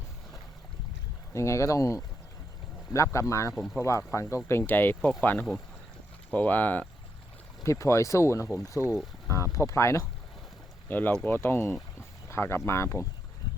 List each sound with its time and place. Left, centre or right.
1.3 s speech: left
7.6 s speech: left
8.8 s speech: right
9.2 s speech: left
10.8 s speech: left